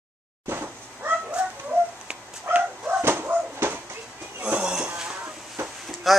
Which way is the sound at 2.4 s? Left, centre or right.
Right.